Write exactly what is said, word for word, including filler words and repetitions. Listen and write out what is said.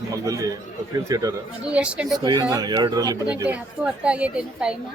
ಮಾಲ್ದಲ್ಲಿ Kapil theatre ಅದು ಎಷ್ಟು ಗಂಟೆ? ಸ್ಕ್ರೀನ್ ಎರಡರಲ್ಲಿ ಹತ್ತು ಗಂಟೆ, ಬಂದಿದ್ದೀವಿ. ಹತ್ತು ಹತ್ತಾಗೈತೇನು ಟೈಮ್.